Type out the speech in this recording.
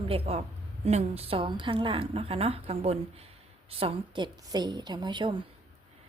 เลขออก12ข้างล่างเนาะค่ะเนาะข้างบน274ท่านผู้ชม